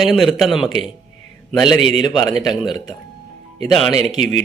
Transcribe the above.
അങ്ങ് നിർത്താം, നമുക്കേ നല്ല രീതിയിൽ പറഞ്ഞിട്ട് അങ്ങ് നിർത്താം. ഇതാണ് എനിക്ക് ഈ വീഡിയോ.